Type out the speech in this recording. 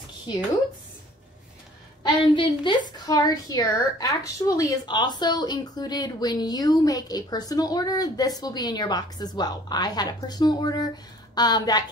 Cute. And then this card here actually is also included when you make a personal order. This will be in your box as well. I had a personal order that